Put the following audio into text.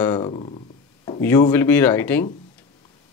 You will be writing.